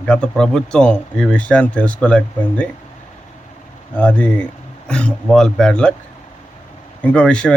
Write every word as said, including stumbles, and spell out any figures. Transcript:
గత ప్రభుత్వం ఈ విషయాన్ని తెలుసుకోలేకపోయింది. అది వాళ్ళ బ్యాడ్ లక్. ఇంకో విషయం.